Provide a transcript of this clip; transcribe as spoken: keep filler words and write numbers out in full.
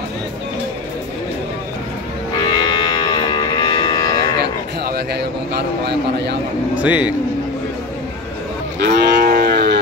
A ver si hay algún carro que vaya para allá. Sí.